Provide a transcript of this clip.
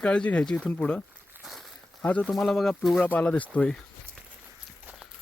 काळजी घ्यायची इथून पुढं. हा जो तुम्हाला बघा पिवळा पाला दिसतोय.